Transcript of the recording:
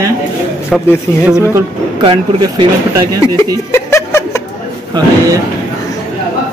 सब देसी हैं, बिल्कुल कानपुर के फेमस पटाखे हैं देसी। और ये।